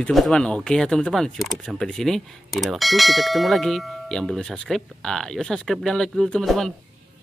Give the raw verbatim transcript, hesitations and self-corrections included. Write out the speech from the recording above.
Teman-teman, oke ya teman-teman, cukup sampai di sini. Di lain waktu kita ketemu lagi. Yang belum subscribe, ayo subscribe dan like dulu teman-teman.